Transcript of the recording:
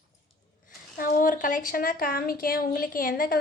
நான் ஒவ்வொரு கலெக்ஷனாக காமிக்கேன். உங்களுக்கு எந்த.